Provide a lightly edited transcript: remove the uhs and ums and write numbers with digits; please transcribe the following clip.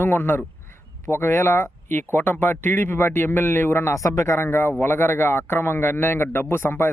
ఉంటున్నారు. ఒకవేళ ఈ కూటమి party TDP party ఎమ్మెల్యేలు ఎవరన్నా అసభ్యకరంగా, వలగరగా, అక్రమంగా, అన్యాయంగా డబ్బు.